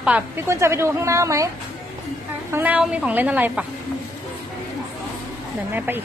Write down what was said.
ป่ะพี่คุณจะไปดูข้างหน้าไหม ข้างหน้าว่ามีของเล่นอะไรป่ะ เดี๋ยวแม่ไปอีก